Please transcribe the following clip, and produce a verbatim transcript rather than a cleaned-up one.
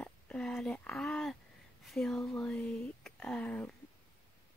About it, I feel like um.